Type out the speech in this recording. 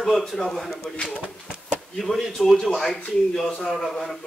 버트라고 하는 분이고 이분이 조지 화이팅 여사라고 하는.